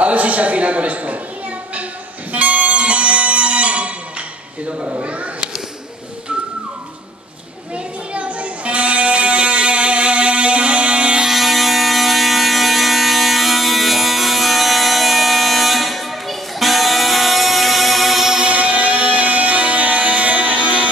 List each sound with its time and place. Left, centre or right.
0.0 s a man's voice: right
2.3 s music: right
2.8 s music: right
5.0 s a sound: right
7.7 s a sound: right
11.2 s fire alarm: centre
18.5 s music: right